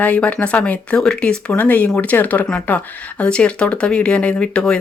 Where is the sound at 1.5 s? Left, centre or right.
Left.